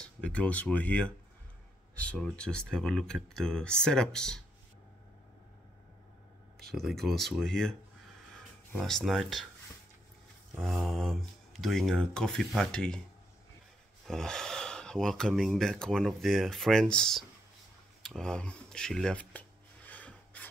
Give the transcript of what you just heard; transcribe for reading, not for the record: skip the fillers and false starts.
The girls were here, so just have a look at the setups. So the girls were here last night, doing a coffee party, welcoming back one of their friends. She left.